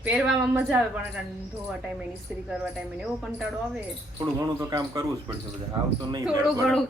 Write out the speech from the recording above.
પહેરવામાં મજા આવે, પણ અટાણે ધોવા ટાઈમે ને ઇસ્ત્રી કરવા ટાઈમે ને એવો કંટાળો આવે. થોડું ઘણું તો કામ કરવું જ પડશે બધા, હાવ તો નહીં. થોડું ઘણું.